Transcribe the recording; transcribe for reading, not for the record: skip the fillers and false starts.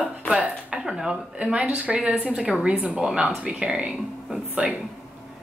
But I don't know, am I just crazy? That seems like a reasonable amount to be carrying. It's like,